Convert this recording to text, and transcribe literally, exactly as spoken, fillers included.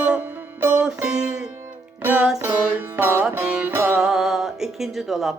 Do, si, la, sol, fa, mi, fa. İkinci dolap.